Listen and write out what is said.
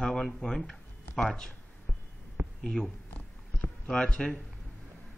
58.5 U. તો આ છે.